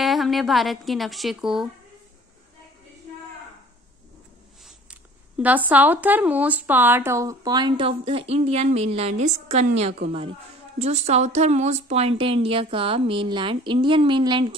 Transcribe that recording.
हमने भारत के नक्शे को। The southernmost point of the Indian mainland is Kanyakumari. जो southern most point है इंडिया का mainland, Indian mainland.